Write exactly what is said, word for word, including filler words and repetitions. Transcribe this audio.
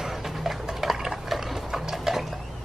(no speech)